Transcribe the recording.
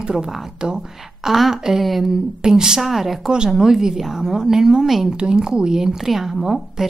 Provato a pensare a cosa noi viviamo nel momento in cui entriamo per